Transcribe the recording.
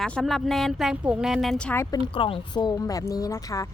สำหรับแนนแปลงปลูกแนนใช้เป็นกล่องโฟมแบบนี้นะคะ